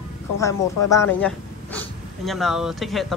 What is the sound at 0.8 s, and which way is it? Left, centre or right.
Speech, centre.